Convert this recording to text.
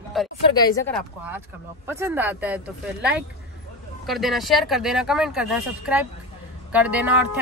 और फिर गाइस अगर आपको आज का ब्लॉग पसंद आता है तो फिर लाइक कर देना, शेयर कर देना, कमेंट कर देना, सब्सक्राइब कर देना। और।